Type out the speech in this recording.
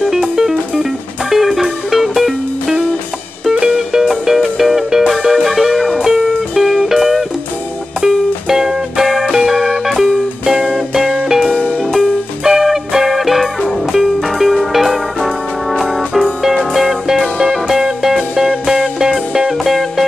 (no speech)